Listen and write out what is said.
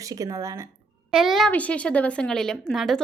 ആഘോഷിക്കുന്നതാണ്. എല്ലാ വിശേഷ ദിവസങ്ങളിലും നട.